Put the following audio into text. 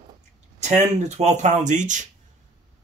10 to 12 pounds each.